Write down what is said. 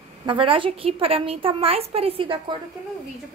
Na verdade, aqui para mim tá mais parecida a cor do que no vídeo.